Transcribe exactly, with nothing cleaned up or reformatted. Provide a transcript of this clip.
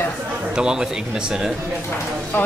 The one with Ignis in it. Oh,